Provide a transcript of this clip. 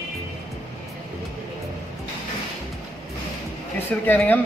Fish ringam.